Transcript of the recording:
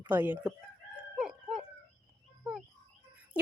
พ่อยังคือ